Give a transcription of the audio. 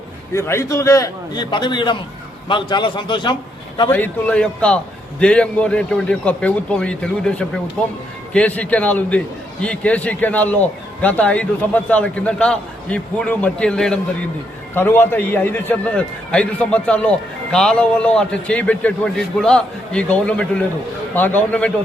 ఈ రైతులకే ఈ పదవి ఇవ్వడం మాకు చాలా సంతోషం. కాబట్టి రైతుల యొక్క ధ్యేయం కోరేటువంటి యొక్క ప్రభుత్వం ఈ తెలుగుదేశం ప్రభుత్వం. కేసీ కెనాల్ ఉంది. ఈ కేసీ కెనాల్లో గత 5 సంవత్సరాల కిందట ఈ పూడు మట్టి వేయడం జరిగింది. తరువాత ఈ 5 సంవత్సరాల్లో కాలువలో అటు చేయి పెట్టేటువంటిది కూడా ఈ గవర్నమెంట్ లేదు. మా గవర్నమెంట్.